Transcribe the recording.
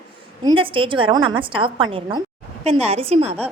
இந்த ஸ்டேஜ் வரவும் நம்ம ஸ்டாப் பண்ணிடணும். இப்போ இந்த அரிசி மாவை